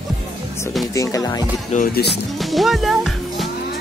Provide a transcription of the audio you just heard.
So ganito yung kalaki Diplodus. Wala!